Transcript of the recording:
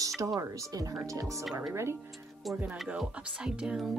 Stars in her tail. So are we ready? We're gonna go upside down.